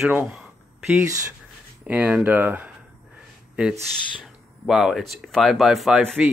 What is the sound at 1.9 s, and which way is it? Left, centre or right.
Speech, right.